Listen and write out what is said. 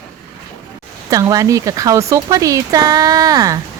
จังหวะนี้ก็ข้าวสุกพอดีจ้า